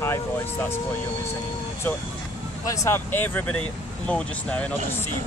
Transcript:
High voice, that's what you'll be singing. So let's have everybody low just now, and I'll just see.